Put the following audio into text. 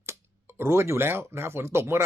รู้กันอยู่แล้วนะฝนตกเมื่อ